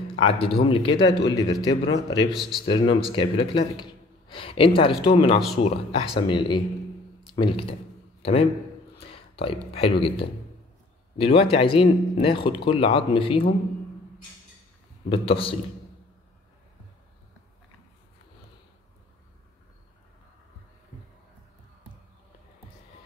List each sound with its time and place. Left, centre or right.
0.2 s speech: left
2.3 s speech: centre
2.6 s a man's voice: left
9.0 s a sound: left
9.7 s speech: left
15.0 s speech: left